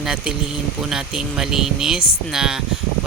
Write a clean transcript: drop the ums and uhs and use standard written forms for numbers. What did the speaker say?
Panatilihin po nating malinis na.